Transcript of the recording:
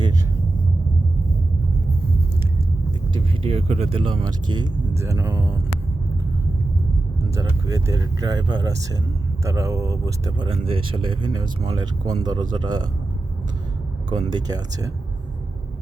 একটি ভিডিও করে দিলাম আর কি, যেন যারা কুয়েতের ড্রাইভার আছেন তারাও বুঝতে পারেন যে আসলে এভিনিউজ মলের কোন দরজাটা কোন দিকে আছে।